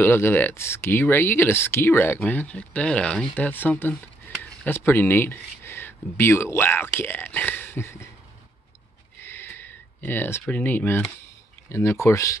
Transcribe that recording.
Look at that ski rack. You get a ski rack, man. Check that out. Ain't that something? That's pretty neat. Buick Wildcat. Yeah, it's pretty neat, man. And then, of course,